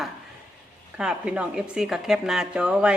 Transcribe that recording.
ค่ะพี่น้อง FC ก็แคปหน้าจอไว้